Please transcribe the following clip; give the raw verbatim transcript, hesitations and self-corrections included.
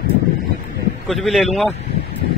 कुछ भी ले लूंगा।